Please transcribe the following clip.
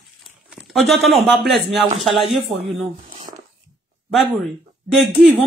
Ọjọ́ tọ́lọ́run bá bless me, I will ṣàlàyé for you now. Bible rẹ̀, they give.